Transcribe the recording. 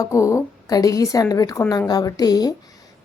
కడిగి ఎండబెట్టుకున్నాం కాబట్టి.